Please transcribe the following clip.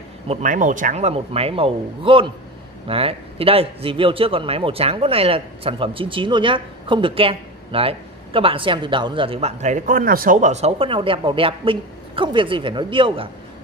Một máy màu trắng và một máy màu gold. Đấy, thì đây review trước con máy màu trắng, con này là sản phẩm 99 thôi nhá, không được keng. Đấy, các bạn xem từ đầu đến giờ thì các bạn thấy đấy, con nào xấu bảo xấu, con nào đẹp bảo đẹp, mình không việc gì phải nói điêu cả.